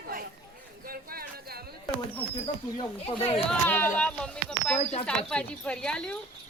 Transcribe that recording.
Mummy papa શાકભાજી ભરી આલ્યું.